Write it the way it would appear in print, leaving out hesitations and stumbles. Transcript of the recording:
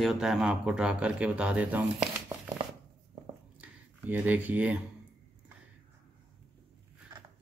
होता है, मैं आपको ड्रा करके बता देता हूँ। ये देखिए।